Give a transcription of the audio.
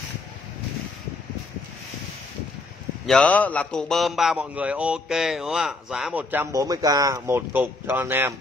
Nhớ là tụ bơm ba mọi người ok đúng không ạ? Giá 140k một cục cho anh em.